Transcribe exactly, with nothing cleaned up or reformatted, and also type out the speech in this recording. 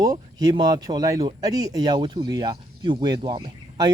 ရေမှာဖျော်လိုက်လို့အဲ့ဒီအရာဝတ္ထုလေးကပြိုကွဲသွားမယ်။